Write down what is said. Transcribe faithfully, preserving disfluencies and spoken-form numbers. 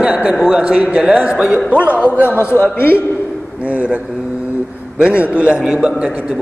Banyakkan orang cari jalan supaya tolak orang masuk api neraka. Benda itulah menyebabkan kita.